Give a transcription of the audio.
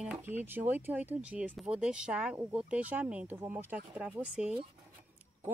Aqui de 8 em 8 dias. Vou deixar o gotejamento, vou mostrar aqui pra você.